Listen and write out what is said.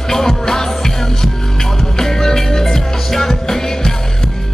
For us and all the people in the tent shall agree.